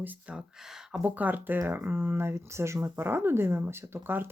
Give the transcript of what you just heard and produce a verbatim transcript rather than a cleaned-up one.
Ось так. Або карти, навіть це ж ми пораду дивимося, то карта.